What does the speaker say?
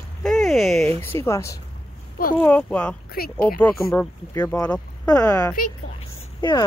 Hey, sea glass. Well, cool. Wow. Creek old broken beer bottle. Creek glass. Yeah.